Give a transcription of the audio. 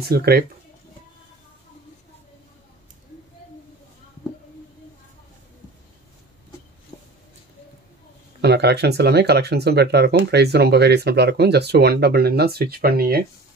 Silk crepe. நம்ம collections எல்லாமே கலெக்ஷன்ஸும் பெட்டராக இருக்கும், ப்ரைஸும் ரொம்பவே ரீசனபிளாக இருக்கும். ஜஸ்ட் 199 தான் ஸ்டிச் பண்ணியே.